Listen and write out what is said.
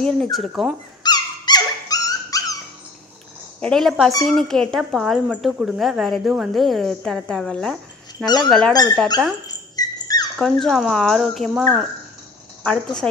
ஜீரணிச்சிருக்கும். இடையில பசின்னு கேட்டால் பால் மட்டும் கொடுங்க, வேறு எதுவும் வந்து தர தேவையில்ல. நல்லா விளையாட விட்டால் தான் கொஞ்சம் அவன் ஆரோக்கியமாக அடுத்த.